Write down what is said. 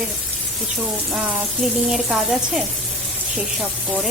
কিছু ক্লিনিংয়ের কাজ আছে, সেই সব করে।